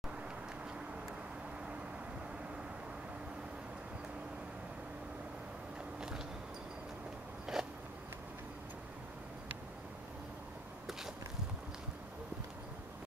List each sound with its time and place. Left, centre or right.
5.9 s vehicle: centre
7.5 s biting: centre